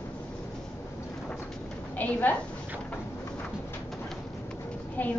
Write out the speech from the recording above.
Ava. Haley.